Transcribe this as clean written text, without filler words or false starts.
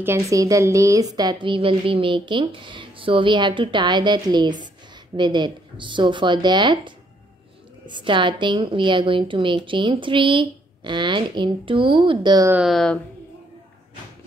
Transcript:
Can say the lace that we will be making. So we have to tie that lace with it. So for that, starting we are going to make chain 3, and into the